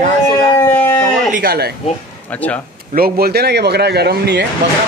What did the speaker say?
यहाँ से ना कवर निकाला है। अच्छा। लोग बोलते हैं ना कि बकरा गर्म नहीं है, बकरा।